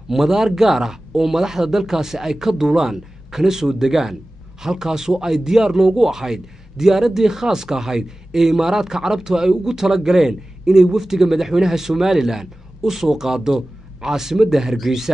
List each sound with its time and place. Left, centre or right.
0.1 s speech: centre